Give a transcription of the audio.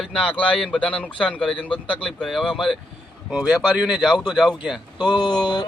રીતના આખલા આવીને બધાને નુકસાન કરે છે અને બધાને તકલીફ કરે. હવે અમારે વેપારીઓને જાવું તો જાવું ક્યાં? તો.